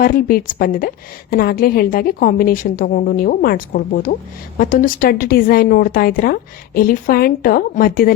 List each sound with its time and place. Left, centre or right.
0.0 s a woman's voice: left